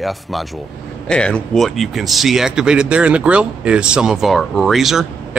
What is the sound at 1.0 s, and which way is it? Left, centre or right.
Speech, centre.